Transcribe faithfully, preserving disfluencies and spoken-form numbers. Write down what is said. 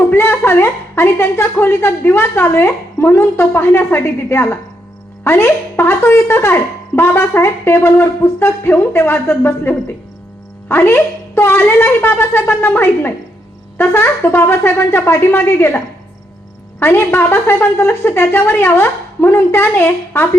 झोपले असावेत आणि त्यांच्या खोलीचा दिवा चालू आहे म्हणून तो पाहण्यासाठी तिथे आला. आणि पाहतो इथं काय, बाबासाहेब टेबलवर पुस्तक ठेवून ते वाचत बसले होते. आणि तो आलेलाही बाबासाहेबांना माहित नाही. तसा तो बाबासाहेबांच्या पाठीमागे गेला आणि बाबासाहेबांचं लक्ष त्याच्यावर यावं म्हणून त्याने आपल्या.